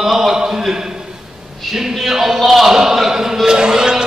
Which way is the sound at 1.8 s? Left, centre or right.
Centre.